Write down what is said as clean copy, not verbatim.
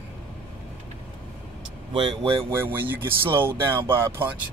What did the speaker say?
When you get slowed down by a punch.